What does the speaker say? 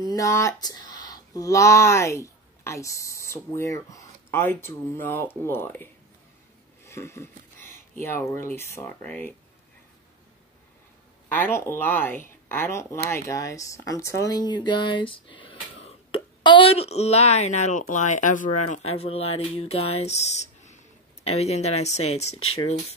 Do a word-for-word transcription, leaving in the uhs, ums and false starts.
Not lie. I swear I do not lie. Y'all really thought, right? I don't lie. I don't lie, guys. I'm telling you guys. I don't lie, and I don't lie ever. I don't ever lie to you guys. Everything that I say, it's the truth.